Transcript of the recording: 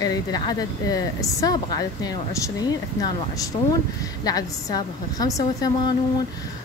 يريد العدد السابق على 22، 22، العدد السابق 85.